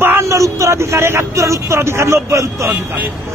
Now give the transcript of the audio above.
52-র উত্তরাধিকার, 71-এর উত্তরাধিকার, 90-এর উত্তরাধিকার।